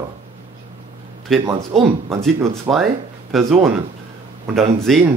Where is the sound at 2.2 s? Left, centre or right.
Centre.